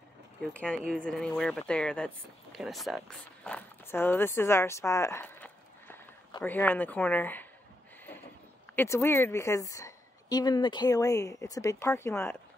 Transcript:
You can't use it anywhere but there. That's kind of sucks. So this is our spot. We're here on the corner. It's weird because even the KOA, it's a big parking lot.